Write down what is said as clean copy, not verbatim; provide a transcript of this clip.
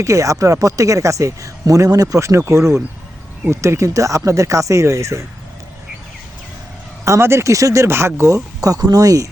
আপনারা প্রত্যেকের কাছে মনে মনে প্রশ্ন করুন, উত্তর কিন্তু আপনাদের কাছেই রয়েছে। আমাদের কৃষকদের ভাগ্য কখনোই